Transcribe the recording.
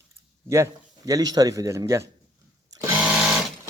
Gel. Gel iş tarif edelim gel.